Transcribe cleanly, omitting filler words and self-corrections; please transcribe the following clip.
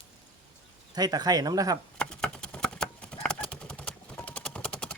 ใส่ตะไคร้น้ำนะครับ